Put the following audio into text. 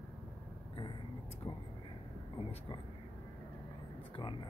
And it's gone. Almost gone. It's gone now.